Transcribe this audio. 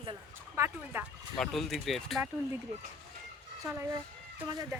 বাটুলদা। Batul the great. Batul the great. চলো এবার তোমাদের।